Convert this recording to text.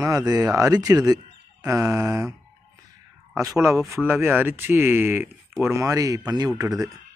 அது அரிச்சிடுது. அசோலாவை ஃபுல்லாகவே அரித்து ஒரு மாதிரி பண்ணி விட்டுடுது.